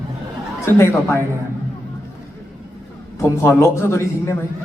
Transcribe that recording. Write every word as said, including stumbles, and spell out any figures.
ซึ่งเพลงต่อไปเนี่ย ผมขอโละเสื้อตัวนี้ทิ้งได้ไหม